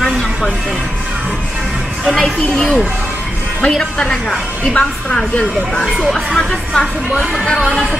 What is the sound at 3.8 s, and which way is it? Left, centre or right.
A woman's voice, centre.